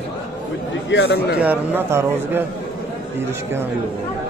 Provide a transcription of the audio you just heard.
32,5dan. 32,5dan taroziga berishgan yo'q.